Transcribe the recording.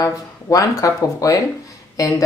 Have 1 cup of oil, and